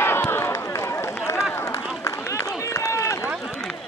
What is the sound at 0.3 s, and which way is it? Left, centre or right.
Run, left.